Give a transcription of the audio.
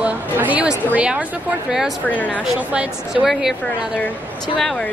I think it was 3 hours before, 3 hours for international flights. So we're here for another 2 hours.